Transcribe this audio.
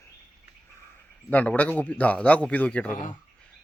ഇതാണ്ടോ ഇവിടെയൊക്കെ കുപ്പി, ഇതാ കുപ്പി തൂക്കിയിട്ടിരിക്കണം.